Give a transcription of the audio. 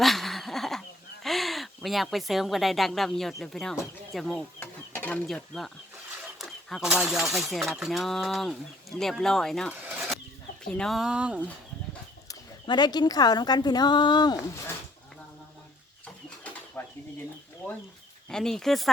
บ่อยากไปเสริมก็ได้ดังดำหยดเลยพี่น้องจมูกน้ำหยดบ่ เฮาก็เว้าหยอกไปเสียละพี่น้อง เรียบร้อยเนาะ พี่น้อง มาได้กินข้าวนำกันพี่น้อง ว่ากินเย็นๆโอ้ย อันนี้คือ